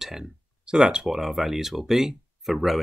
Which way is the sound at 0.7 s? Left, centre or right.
Right.